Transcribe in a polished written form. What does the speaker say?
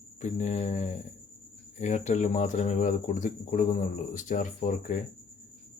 പിന്നെ എയർടെല്ലിൽ മാത്രമേ അത് കൊടുക്കുന്നുള്ളൂ, സ്റ്റാർ 4K.